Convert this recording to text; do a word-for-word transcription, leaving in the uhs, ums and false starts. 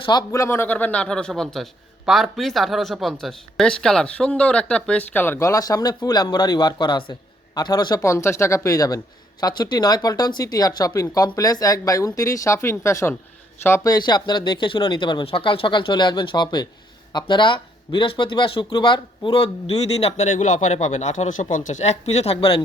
সবগুলো মনে করবেন না আঠারোশো পঞ্চাশ, পার পিস আঠারোশো পঞ্চাশ। পেস্ট কালার, সুন্দর একটা পেস্ট কালার, গলার সামনে ফুল এমব্রয়ডারি ওয়ার্ক করা আছে, আঠারোশো পঞ্চাশ টাকা পেয়ে যাবেন। সাতষট্টি নয় পল্টন সিটি হাট শপিং কমপ্লেক্স এক বাই উনত্রিশ শাফিন ফ্যাশন শপে এসে আপনারা দেখে শুনে নিতে পারবেন। সকাল সকাল চলে আসবেন শপে। আপনারা বৃহস্পতিবার, শুক্রবার পুরো দুই দিন আপনারা এগুলো অফারে পাবেন। আঠারোশো পঞ্চাশ, এক পিসে থাকবে না।